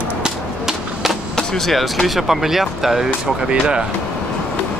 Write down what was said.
Ska vi se, då ska vi köpa en biljett där vi ska åka vidare.